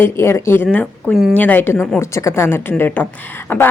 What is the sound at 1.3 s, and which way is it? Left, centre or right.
A woman's voice, left.